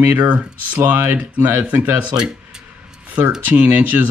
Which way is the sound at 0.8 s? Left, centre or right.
Right.